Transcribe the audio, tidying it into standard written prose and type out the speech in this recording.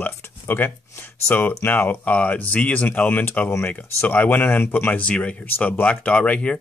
Left. Okay, so now z is an element of omega. So I went ahead and put my z right here. So the black dot right here.